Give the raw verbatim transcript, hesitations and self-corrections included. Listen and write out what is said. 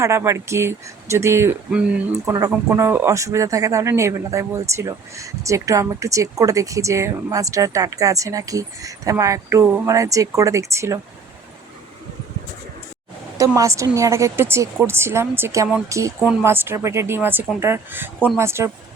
খারাপ আর কি, যদি কোনো রকম কোনো অসুবিধা থাকে তাহলে নেবে না, তাই বলছিল যে একটু আমি একটু চেক করে দেখি যে মাছটা টাটকা আছে নাকি। তাই মা একটু মানে চেক করে দেখছিলো। তো মাছটা নেওয়ার আগে একটু চেক করছিলাম যে কেমন কি, কোন মাছটার পেটে ডিম আছে, কোনটার কোন মাছটার।